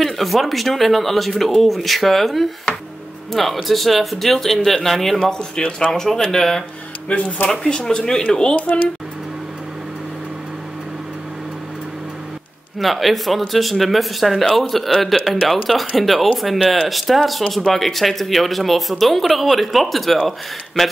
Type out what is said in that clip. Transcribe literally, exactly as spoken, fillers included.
Vormpjes doen en dan alles even in de oven schuiven. Nou, het is uh, verdeeld in de... Nou, niet helemaal goed verdeeld trouwens hoor. In de muffinvormpjes. We moeten nu in de oven. Nou, even ondertussen, de muffins staan in de auto, uh, de, in de auto, in de oven en de staat is onze bank. Ik zei tegen jou, het is allemaal veel donkerder geworden. Klopt dit wel? Maar